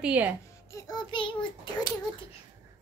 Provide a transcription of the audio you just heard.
है।